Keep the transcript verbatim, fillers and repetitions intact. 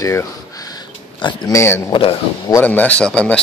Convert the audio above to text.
Do. I, man, what a what a mess up. I messed.